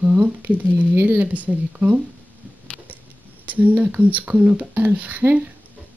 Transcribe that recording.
كي دايرين؟ لاباس عليكم؟ نتمنىكم تكونوا بألف خير.